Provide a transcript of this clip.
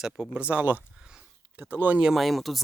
Все пообмерзало. Каталонія маємо тут.